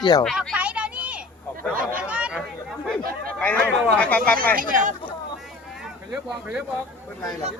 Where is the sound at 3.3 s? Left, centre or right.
Centre.